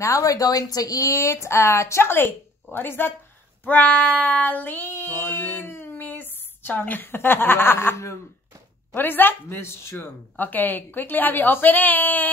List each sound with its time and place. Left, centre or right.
0.0 s speech: left
3.6 s child singing: left
8.9 s speech: left
10.3 s a woman's voice: left